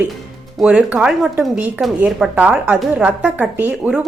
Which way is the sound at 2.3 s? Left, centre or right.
Centre.